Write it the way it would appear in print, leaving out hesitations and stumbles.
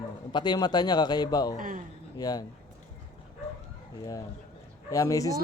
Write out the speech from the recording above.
Pati yung mata niya kakaiba oh. Ah. Yan. Ayan. Kaya Mrs.